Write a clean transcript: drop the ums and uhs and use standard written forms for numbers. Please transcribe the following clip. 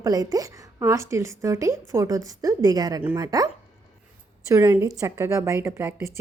లోపలైతే ఆ స్టిల్స్ తోటి ఫొటోస్ దిగారనమాట. చూడండి, చక్కగా బయట ప్రాక్టీస్.